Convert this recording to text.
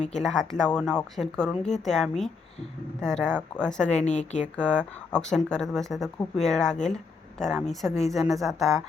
एकमेकीला हात लावून औक्षण करून घेते आम्ही. तर सगळ्यांनी एक एक औक्षण करत बसलं तर खूप वेळ लागेल. तर आम्ही सगळीजणच आता.